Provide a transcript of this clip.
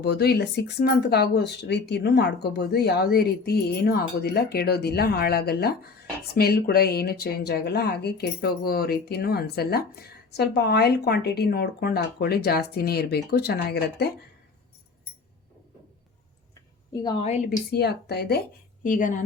ಇಲ್ಲ 6 ಮಂತ್ಗಾಗುವಷ್ಟು ರೀತಿಯೂ ಮಾಡ್ಕೋಬೋದು. ಯಾವುದೇ ರೀತಿ ಏನೂ ಆಗೋದಿಲ್ಲ, ಕೆಡೋದಿಲ್ಲ, ಹಾಳಾಗಲ್ಲ, ಸ್ಮೆಲ್ ಕೂಡ ಏನೂ ಚೇಂಜ್ ಆಗಲ್ಲ, ಹಾಗೆ ಕೆಟ್ಟೋಗೋ ರೀತಿಯೂ ಅನಿಸಲ್ಲ. ಸ್ವಲ್ಪ ಆಯಿಲ್ ಕ್ವಾಂಟಿಟಿ ನೋಡ್ಕೊಂಡು ಹಾಕ್ಕೊಳ್ಳಿ, ಜಾಸ್ತಿನೇ ಇರಬೇಕು, ಚೆನ್ನಾಗಿರುತ್ತೆ. ಈಗ ಆಯಿಲ್ ಬಿಸಿ ಆಗ್ತಾಯಿದೆ. ಈಗ ನಾನು